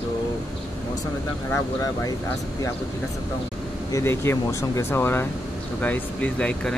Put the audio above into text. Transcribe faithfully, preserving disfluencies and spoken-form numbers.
तो मौसम इतना ख़राब हो रहा है, बारिश आ सकती है, आपको दिखा सकता हूँ। ये देखिए मौसम कैसा हो रहा है। तो guys please like करें।